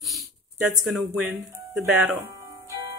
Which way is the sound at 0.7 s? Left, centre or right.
Centre.